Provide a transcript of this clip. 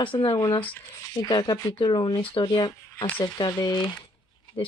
Pasan algunas en cada capítulo una historia acerca de